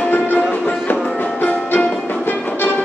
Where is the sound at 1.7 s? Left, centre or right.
Left.